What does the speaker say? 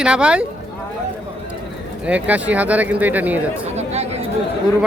না ভাই, 81,000-এ কিন্তু এটা নিয়ে যাচ্ছে।